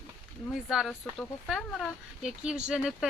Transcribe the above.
Ми зараз у того фермера, який вже не